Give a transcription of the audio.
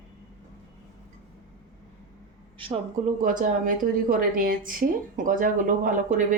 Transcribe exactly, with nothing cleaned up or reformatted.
সবগুলো গজা আমি তৈরি করে নিয়েছি। গজাগুলো ভালো করে।